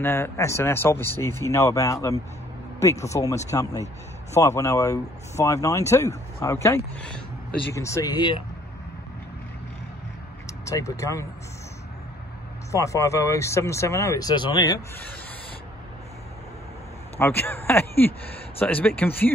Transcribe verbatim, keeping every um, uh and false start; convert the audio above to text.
Uh, S and S, obviously, if you know about them, big performance company, five one oh oh five nine two. Okay, as you can see here, taper cone five five oh oh seven seven oh, it says on here. Okay, so it's a bit confusing.